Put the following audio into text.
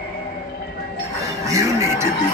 You need to be.